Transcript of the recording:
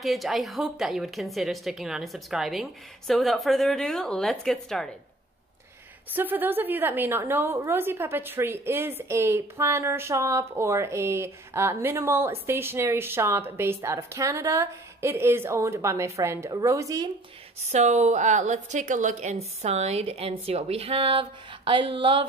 I hope that you would consider sticking around and subscribing. So without further ado, let's get started. So for those of you that may not know, Rosie Papeterie is a planner shop or a minimal stationery shop based out of Canada. It is owned by my friend Rosie. So let's take a look inside and see what we have. I love